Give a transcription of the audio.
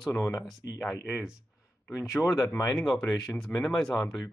Known as EIAs, to ensure that mining operations minimize harm to